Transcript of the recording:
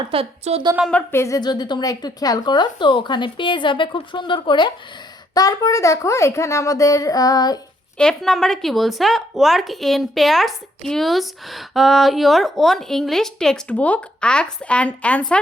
অর্থাৎ 14 নম্বর পেজে যদি তোমরা একটু খেয়াল করো, তো ওখানে পেয়ে যাবে খুব সুন্দর করে। তারপরে দেখো, এখানে আমাদের এফ নাম্বারে কি বলছে? Work in pairs, use your own English text book, ask and answer.